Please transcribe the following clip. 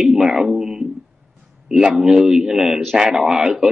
Mà ông làm người hay là sa đọa ở cõi.